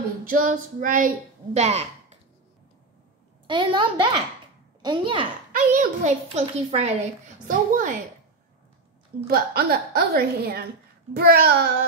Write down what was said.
Be just right back. And I'm back. And yeah, I am playing Funky Friday. So what? But on the other hand, bruh.